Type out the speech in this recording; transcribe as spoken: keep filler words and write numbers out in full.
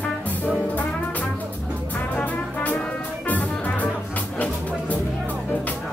(no speech)